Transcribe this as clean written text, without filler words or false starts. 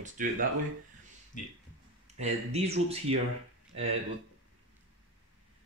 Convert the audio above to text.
To do it that way. Yeah. These ropes here,